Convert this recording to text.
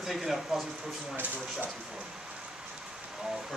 Taken a Positive Coaching Alliance workshops before? Oh,